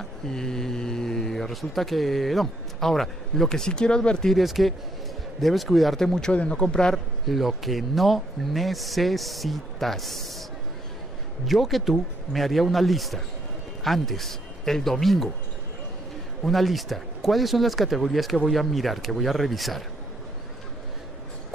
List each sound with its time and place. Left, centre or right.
0.0 s speech: centre
4.3 s speech: centre
6.3 s a man's voice: left
7.2 s speech: centre
11.4 s speech: centre
16.4 s speech: centre